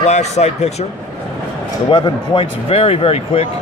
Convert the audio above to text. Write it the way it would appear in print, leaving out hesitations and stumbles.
Flash sight picture. The weapon points very, very quick.